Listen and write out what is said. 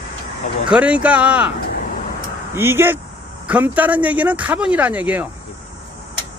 카본. 그러니까 이게 검다는 얘기는 카본이라는 얘기예요.